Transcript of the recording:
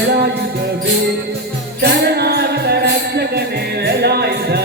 ವೇಲಾಯುಧವೇ. ಶರಣಾಗತ ರಕ್ಷಕನೇ Velayudha.